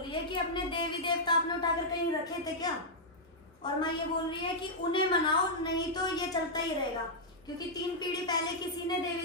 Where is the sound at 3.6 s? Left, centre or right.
Centre.